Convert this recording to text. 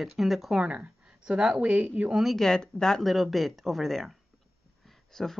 In the corner. So that way you only get that little bit over there. So for